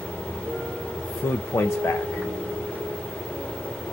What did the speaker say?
Food points back.